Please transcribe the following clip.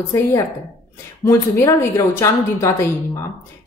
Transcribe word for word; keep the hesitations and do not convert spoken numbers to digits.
Să-i ierte. Mulțumiră lui Greuceanu din toată inima.